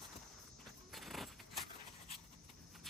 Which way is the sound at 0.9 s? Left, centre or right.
Centre.